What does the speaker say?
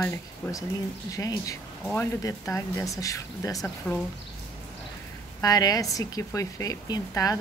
Olha que coisa linda. Gente, olha o detalhe dessa flor. Parece que foi pintada.